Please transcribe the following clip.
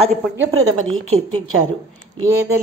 అది పుణ్యప్రదమని కీర్తించారు. ఏ నెల